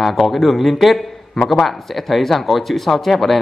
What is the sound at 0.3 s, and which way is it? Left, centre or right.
A man's voice, centre.